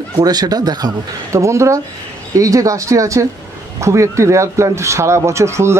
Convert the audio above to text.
করে সেটা দেখাবো। তো বন্ধুরা, এই যে গাছটি আছে খুবই একটি রেয়ার প্ল্যান্ট, সারা বছর ফুল।